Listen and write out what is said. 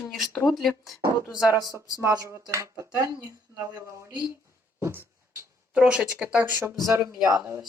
Штрудлі буду зараз обсмажувати на пательні, налила олії. Трошечки так, щоб зарум'янились.